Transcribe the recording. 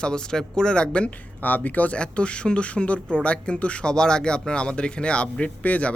Subscribe করে রাখবেন, because এত সুন্দর সুন্দর প্রোডাক্ট কিন্তু সবার আগে আপনারা আমাদের এখানে আপডেট পেয়ে যাবেন।